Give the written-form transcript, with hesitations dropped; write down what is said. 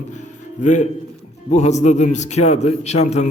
Ve bu hazırladığımız kağıdı çantanıza